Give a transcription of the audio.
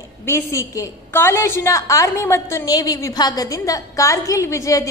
ಬಿಸಿಕೆ ಕಾಲೇಜಿನ ಆರ್ಮಿ ಮತ್ತು ನೇವಿ ವಿಭಾಗದಿಂದ ಕಾರ್ಗಿಲ್ ವಿಜಯ.